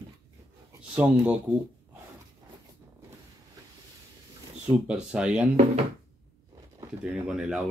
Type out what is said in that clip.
Son Goku Super Saiyan, que te viene con el